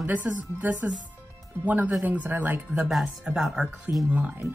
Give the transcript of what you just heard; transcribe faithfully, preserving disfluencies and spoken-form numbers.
This is, this is one of the things that I like the best about our clean line.